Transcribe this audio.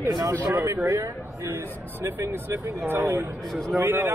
Now Charmin Beer is sniffing and sniffing and telling you, says no, no.